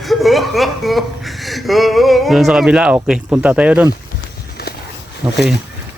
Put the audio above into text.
Doon sa kabila, okay. Punta tayo doon. Okay.